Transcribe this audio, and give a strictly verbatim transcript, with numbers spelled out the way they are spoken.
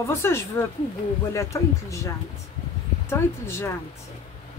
Vocês vêem que o Google é tão inteligente, tão inteligente.